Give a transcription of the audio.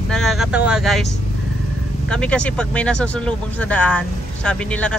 Nakakatawa, guys. Kami kasi pag may nasusulubong sa daan, sabi nila kasi